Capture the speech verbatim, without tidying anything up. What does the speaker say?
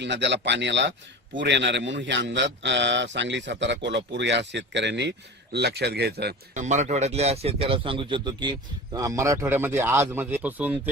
नद्याला पाण्याला पूर येणार आहे, म्हणून हे अंदाज अं, सांगली, सातारा, कोल्हापूर या शेतकऱ्यांनी लक्षात घ्यायचं. मराठवाड्यातल्या शेतकऱ्याला सांगू इच्छितो की अं, मराठवाड्यामध्ये आज म्हणजे पासून ते.